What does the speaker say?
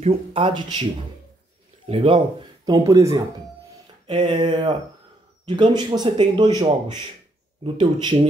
Aditivo. Legal? Então, por exemplo, digamos que você tem dois jogos do teu time.